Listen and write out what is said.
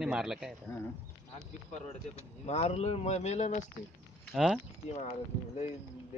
नाही मारलं काय आता? मारलं मेलं नसते. हा? ती मारत नाही, लय.